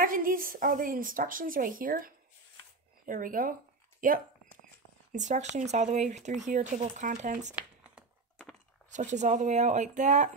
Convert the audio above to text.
Imagine these are the instructions right here. There we go. Yep. Instructions all the way through here, table of contents. Stretches all the way out like that.